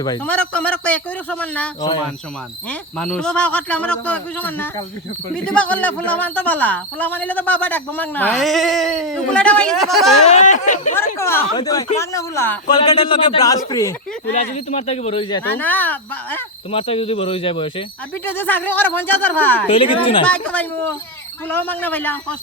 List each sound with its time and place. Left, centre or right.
0.0 s speech: centre
10.2 s speech: left
10.9 s speech: centre
14.3 s speech: left; by 16.4 s centre
16.7 s speech: centre
18.3 s speech: centre
19.6 s speech: centre
20.2 s speech: centre